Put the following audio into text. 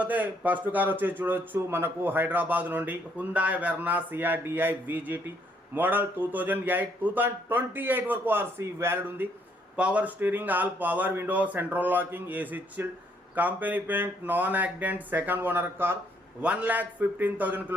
అయితే first car వచ్చేసి చూడొచ్చు మనకు హైదరాబాద్ నుండి Hyundai Verna CRDI VGT, model 2008, 2028 వరకు ఆర్సీ వ్యాలిడ్ ఉంది. Power steering, all power window, central locking, AC chill, company paint, non accident, second owner car, 1,15,000.